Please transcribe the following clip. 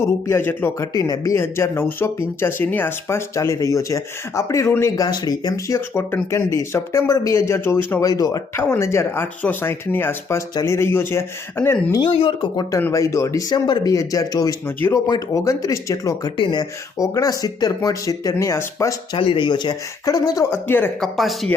રૂપિયા જેટલો ઘટીને 2985ની આસપાસ ચાલી રહ્યો છે. આપણી રૂની ગાંસડી MCX cotton candy September 2024નો વાયદો 58,860ની આસપાસ ચાલી રહ્યો છે અને New York cotton વાયદો ડિસેમ્બર 2024નો 0.29 જેટલો ઘટીને 69.70ની આસપાસ ચાલી રહ્યો છે. ખેડૂત મિત્રો, અત્યારે કપાસિયા.